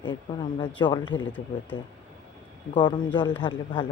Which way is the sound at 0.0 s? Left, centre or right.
Centre.